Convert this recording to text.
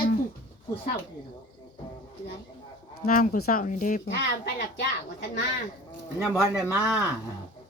ผู้เศร้า นางผู้เฒ่านี่เด้ ถ้าไปรับจ้างว่าท่านมา ยังบ่ทันได้มา.